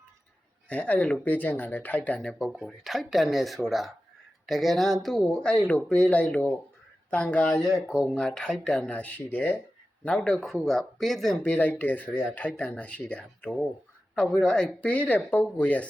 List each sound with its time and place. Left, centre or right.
0.7 s speech: centre
2.4 s speech: centre
5.6 s speech: centre